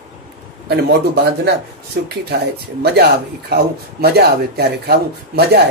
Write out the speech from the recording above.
અને મોઢું બાંધનાર સુખી થાય છે. મજા આવે ખાવું, મજા આવે ત્યારે ખાવું, મજા.